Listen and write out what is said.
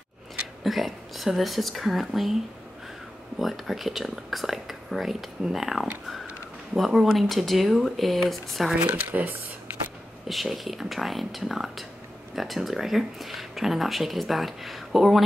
Okay, so this is currently what our kitchen looks like right now. What we're wanting to do is, sorry if this is shaky, I'm trying to not, got Tinsley right here, I'm trying to not shake it as bad. What we're wanting